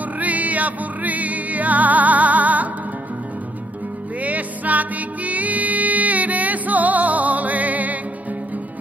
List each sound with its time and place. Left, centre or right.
0.2 s music: right
4.2 s music: right